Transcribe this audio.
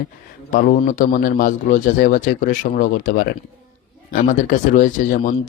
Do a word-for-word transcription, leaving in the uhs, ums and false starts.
ভালো উন্নত মানের মাছগুলো যাচাই বাছাই করে সংগ্রহ করতে পারেন। আমাদের কাছে রয়েছে যেমন।